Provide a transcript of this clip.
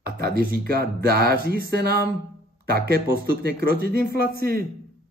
A tady říká, daří se nám také postupně krotit inflaci.